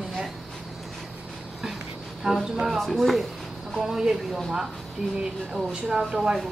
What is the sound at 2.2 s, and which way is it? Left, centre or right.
Speech, centre.